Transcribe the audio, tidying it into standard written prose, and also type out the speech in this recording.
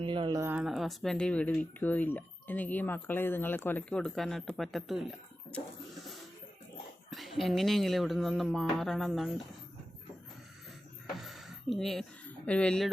ഉള്ളതാണ്. ഹസ്ബൻഡ് ഈ വീട് വിൽക്കുകയില്ല. എനിക്ക് ഈ മക്കളെ ഇതുങ്ങളെ കൊലയ്ക്ക് കൊടുക്കാനായിട്ട് പറ്റത്തുമില്ല. എങ്ങനെയെങ്കിലും ഇവിടെ നിന്നൊന്ന് മാറണമെന്നുണ്ട്. ഇനി ഒരു വലിയ.